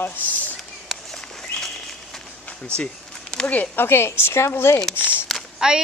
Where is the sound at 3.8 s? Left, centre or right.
Left.